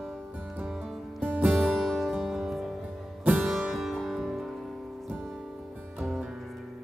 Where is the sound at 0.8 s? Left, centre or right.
Centre.